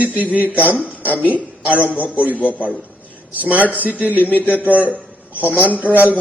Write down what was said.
টিভিৰ কাম আমি আৰম্ভ কৰিব পাৰোঁ। স্মাৰ্ট চিটি লিমিটেডৰ সমান্তৰাল।